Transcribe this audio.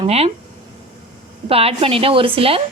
இப்போ ஆட் பண்ணிட்டேன். ஒரு சில.